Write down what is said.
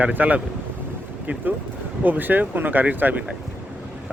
গাড়ি চালাবে, কিন্তু অফিসে কোনো গাড়ির চাবি নাই।